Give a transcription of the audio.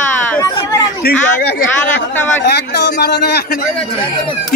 ঠিক জায়গায়। আর একটা বাকি। একটাও মারা না।